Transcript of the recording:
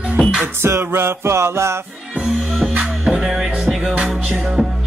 It's a run for our life. When a rich nigga want you.